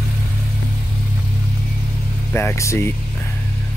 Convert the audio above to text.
Back seat.